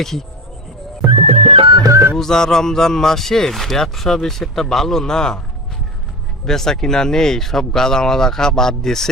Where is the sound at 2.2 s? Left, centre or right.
Centre.